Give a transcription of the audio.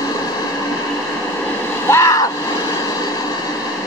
Ah!